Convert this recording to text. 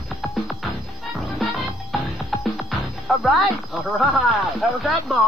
All right. All right. How was that, Bob?